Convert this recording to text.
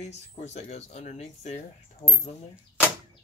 Of course, that goes underneath there to hold it on there.